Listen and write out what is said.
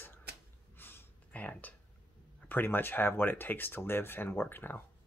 And I pretty much have what it takes to live and work now.